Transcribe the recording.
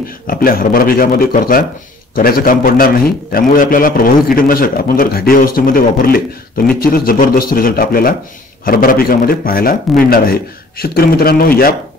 आपल्या हरभरा पिकामध्ये करायचं काम पडणार नाही. त्यामुळे आपल्याला प्रभावी कीटकनाशक आपण जर घाटी अवस्थेमध्ये वापरले तर निश्चितच जबरदस्त रिझल्ट आपल्याला हरभरा पिकामध्ये पाहायला मिळणार आहे. शेतकरी मित्रांनो, या